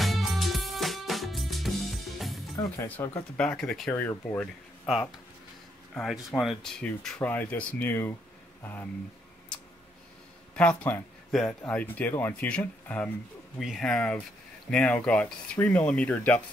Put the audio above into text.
Okay, so I've got the back of the carrier board up. I just wanted to try this new path plan that I did on Fusion. We have now got 3 millimeter depth.